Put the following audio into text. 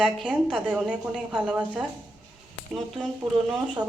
দেখেন তাদের অনেক অনেক ভালোবাসা, নতুন পুরনো সব।